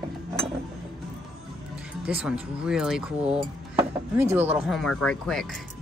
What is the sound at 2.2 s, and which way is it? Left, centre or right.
Speech, centre.